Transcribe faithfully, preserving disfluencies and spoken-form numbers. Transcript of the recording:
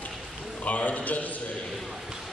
Are the judges ready?